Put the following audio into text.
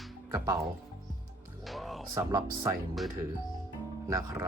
กระเป๋า สำหรับใส่มือถือ นะครับ